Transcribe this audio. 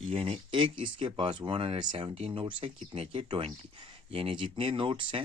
यानी एक इसके पास 117 नोट्स है, कितने के? 20। यानी जितने नोट्स हैं।